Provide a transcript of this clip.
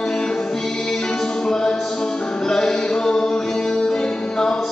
Die rivier so bly, soos bly wil leer en.